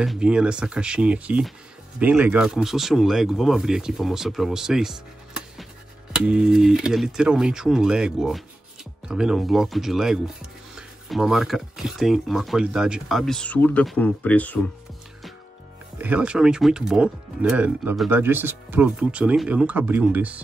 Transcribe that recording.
Vinha nessa caixinha aqui, bem legal, é como se fosse um Lego. Vamos abrir aqui para mostrar para vocês. E é literalmente um Lego, ó. Tá vendo? É um bloco de Lego. Uma marca que tem uma qualidade absurda com um preço relativamente muito bom, né? Na verdade, esses produtos, eu nunca abri um desses.